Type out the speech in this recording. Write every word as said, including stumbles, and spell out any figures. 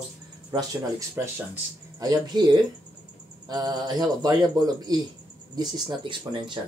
Rational expressions. I have here, uh, I have a variable of e. This is not exponential.